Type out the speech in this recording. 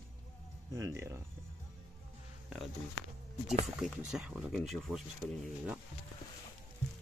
نديرو غادي ال défaut كيتمسح، ولكن نشوفو واش مسحو لينا ولا لا.